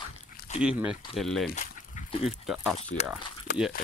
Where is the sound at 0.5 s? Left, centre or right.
Centre.